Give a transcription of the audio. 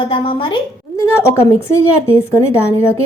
మరి ముందుగా ఒక మిక్సీ జార్ తీసుకొని దానిలోకి